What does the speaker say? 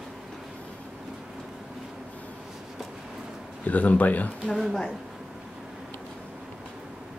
It doesn't bite, huh? Doesn't bite.